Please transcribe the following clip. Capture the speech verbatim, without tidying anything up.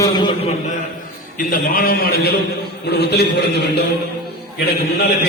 மட்டுமல்ல, இந்த மாணவ மாணவிகளும் உங்களுடைய ஒத்துழைப்பு வழங்க வேண்டும். எனக்கு முன்னாலே.